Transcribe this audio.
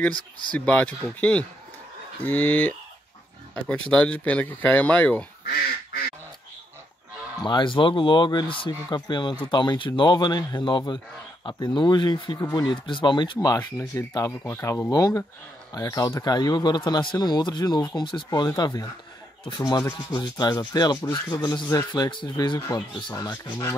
Eles se batem um pouquinho e a quantidade de pena que cai é maior. Mas logo logo eles ficam com a pena totalmente nova, né? Renova a penugem e fica bonito. Principalmente o macho, né? Que ele tava com a cauda longa, aí a cauda caiu, agora tá nascendo outra de novo, como vocês podem estar vendo. Tô filmando aqui por detrás da tela, por isso que tá dando esses reflexos de vez em quando, pessoal, na câmera.